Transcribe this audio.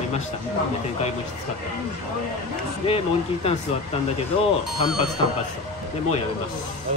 めました。で、展開もきつかった。で、モンキーターン座ったんだけど、単発単発と。で、もうやめます。